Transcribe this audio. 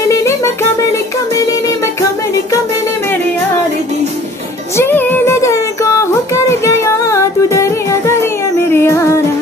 नी मैं कमली कमली नी मैं कमली कमली मेरे यार दी। जीने दिल को हो कर गया तू दरिया दरिया मेरे यारा।